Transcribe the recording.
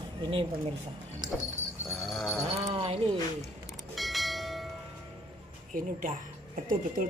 Ini pemirsa. Nah, ini udah betul-betul.